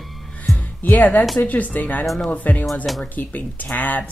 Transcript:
Yeah, that's interesting. I don't know if anyone's ever keeping tabs.